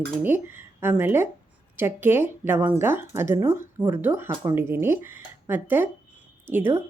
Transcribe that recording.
ಆಮೇಲೆ ಚಕ್ಕೆ, ಲವಂಗ ಅದನ್ನು ಹುರಿದು ಹಾಕ್ಕೊಂಡಿದ್ದೀನಿ. ಮತ್ತು ಇದು.